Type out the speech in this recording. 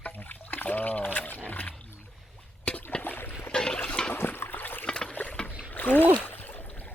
อู้